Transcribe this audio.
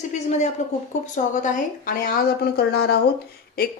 रेसिपीजमध्ये आपलं खूप खूप स्वागत आहे आणि आज आपण करणार आहोत एक